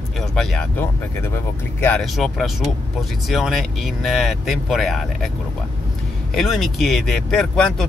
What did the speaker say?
E ho sbagliato perché dovevo cliccare sopra su posizione in tempo reale, eccolo qua. E lui mi chiede per quanto